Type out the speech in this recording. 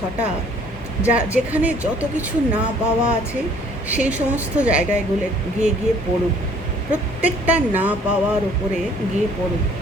ছটা, যেখানে যত কিছু না পাওয়া আছে সেই সমস্ত জায়গায় গিয়ে গিয়ে পড়ুক, প্রত্যেকটা না পাওয়ার উপরে গিয়ে পড়ুক।